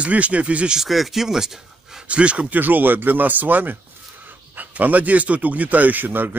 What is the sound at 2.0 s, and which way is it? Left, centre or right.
Speech, right.